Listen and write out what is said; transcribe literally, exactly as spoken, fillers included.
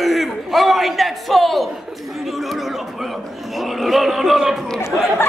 All right, next hole.